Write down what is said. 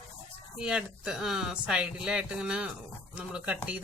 ഈ അടുത്ത സൈഡിലായിട്ട് ഇങ്ങനെ നമ്മൾ കട്ട് ചെയ്ത്.